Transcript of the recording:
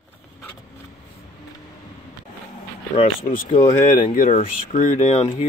All right, so we'll just go ahead and get our screw down here.